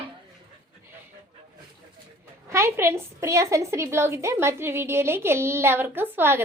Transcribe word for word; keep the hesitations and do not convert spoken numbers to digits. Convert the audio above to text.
Hi friends, പ്രിയ sensory ബ്ലോഗിന്റെ മറ്റൊരു വീഡിയോയിലേക്ക് എല്ലാവർക്കും സ്വാഗതം.